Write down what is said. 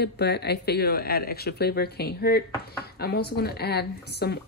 But I figure it'll add extra flavor, can't hurt. I'm also gonna add some